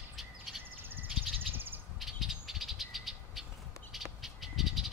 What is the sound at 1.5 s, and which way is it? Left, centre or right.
Bird, right.